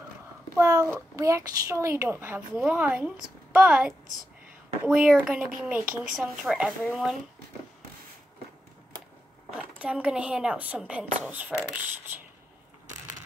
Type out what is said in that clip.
Well, we actually don't have wands, but we are going to be making some for everyone. But I'm going to hand out some pencils first.